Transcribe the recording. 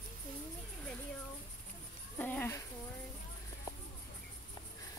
Can you make a video? There.